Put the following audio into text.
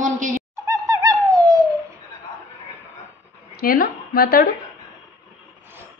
1 KG. ಏನು ಮಾತಾಡು.